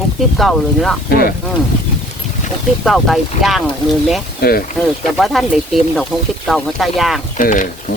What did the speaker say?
69เลยเนาะ เออ 69ไก่ย่างเลยไหม เออ เออแต่ว่าท่านได้เต็มดอก69มาตาย่าง เออ